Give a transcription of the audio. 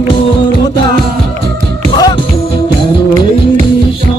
কেন এই?